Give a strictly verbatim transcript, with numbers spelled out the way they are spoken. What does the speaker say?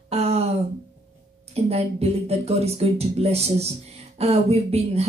Uh, and I believe that God is going to bless us. Uh, we've been.